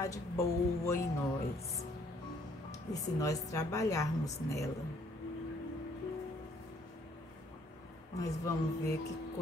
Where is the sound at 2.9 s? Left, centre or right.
Centre.